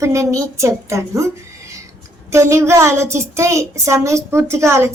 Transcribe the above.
ఇప్పుడు నేను నీకు చెప్తాను. తెలివిగా ఆలోచిస్తే, సమయస్ఫూర్తిగా.